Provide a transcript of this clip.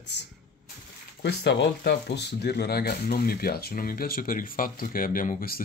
Questa volta posso dirlo, raga, non mi piace. Non mi piace per il fatto che abbiamo queste